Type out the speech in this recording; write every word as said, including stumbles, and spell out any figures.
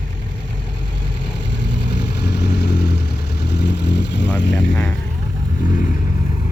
ร้อยแปดห้า